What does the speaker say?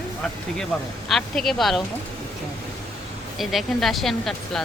8 থেকে 12। 8 থেকে 12। এই দেখেন রাশিয়ান কাট।